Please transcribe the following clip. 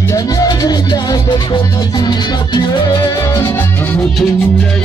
Ya me has brindado toda su pasión. Amor, ternura.